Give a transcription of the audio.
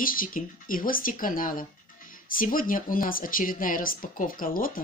Подписчики и гости канала. Сегодня у нас очередная распаковка лота.